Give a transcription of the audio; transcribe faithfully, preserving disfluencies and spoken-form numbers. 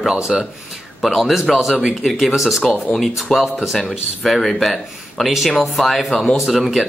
Browser. But on this browser, we, it gave us a score of only twelve percent, which is very, very bad. On H T M L five, uh, most of them get